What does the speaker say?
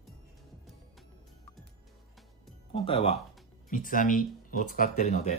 今回は三つ編みを使っているので、